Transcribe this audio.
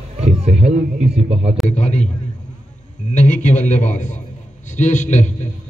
फिर से हल्की सी बाहर दिखानी नहीं की बल्लेबाज श्रेयस ने।